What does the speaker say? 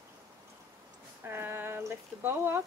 Lift the bow up.